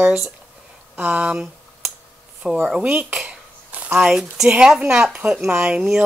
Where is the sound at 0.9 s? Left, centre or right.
Right.